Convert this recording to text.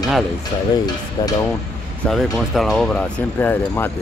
Finales, sabéis, cada uno sabe cómo está la obra, siempre hay remate.